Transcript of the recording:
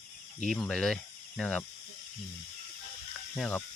อิ่มไปเลยนะครับ เนี่ยครับ